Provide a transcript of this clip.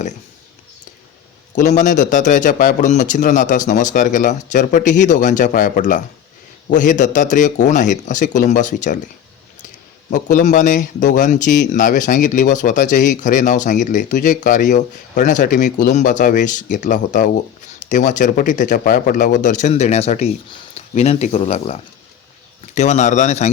कुलुंबाने दत्तात्रयाच्या पाया पडून मच्छिंद्रनाथास नमस्कार केला. चरपटीही दोघांच्या पाया पडला व हे दत्तात्रेय कोण आहेत असे कुलुंबास विचारले. मग कुलुंबाने दोघांची नावे सांगितली व स्वतःचेही खरे नाव सांगितले. तुझे कार्य करण्यासाठी मी कुलुंबाचा वेश घेतला होता व तेव्हा चरपटी त्याच्या पाया पडला व दर्शन देण्यासाठी विनंती करू लागला. तेव्हा नारदाने सांगितले.